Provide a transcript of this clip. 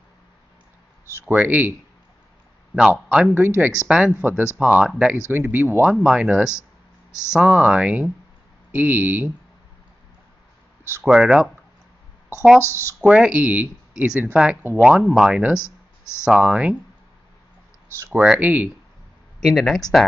square A. Now, I'm going to expand for this part. That is going to be 1 minus sine A squared up. Cos square A is in fact 1 minus sine square A. In the next step,